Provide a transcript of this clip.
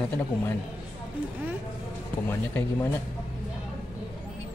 Ternyata ada kuman. Kumannya kayak gimana?